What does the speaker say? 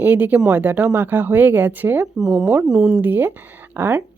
এইদিকে ময়দাটাও মাখা হয়ে গেছে মোমোর নুন দিয়ে। আর।